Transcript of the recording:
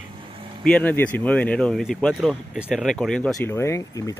Viernes 19 de enero de 2024, esté recorriendo a Siloé.